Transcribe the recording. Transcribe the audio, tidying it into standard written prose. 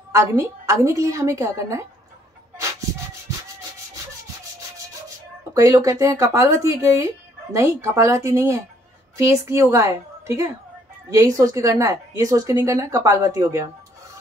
अग्नि, अग्नि के लिए हमें क्या करना है? कई लोग कहते हैं कपालभाति है क्या ये? नहीं, कपालभाति नहीं है, फेस की योगा है, ठीक है। यही सोच के करना है, ये सोच के नहीं करना है कपालभाति हो गया।